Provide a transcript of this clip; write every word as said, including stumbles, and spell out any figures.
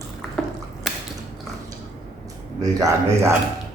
ได้การได้การ